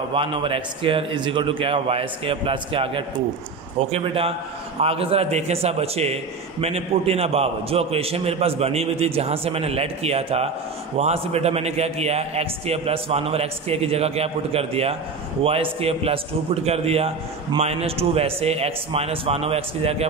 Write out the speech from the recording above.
1 over x square is equal to क्या है, Y square plus क्या आ गया 2। ओके बेटा, आगे ज़रा देखें सब बच्चे, मैंने put in above जो इक्वेशन मेरे पास बनी हुई थी जहाँ से मैंने लेट किया था वहाँ से बेटा मैंने क्या किया, x square plus 1 over x square की जगह क्या पुट कर दिया, Y square plus 2 put कर दिया, माइनस 2 वैसे x minus 1 over x की जगह क्या।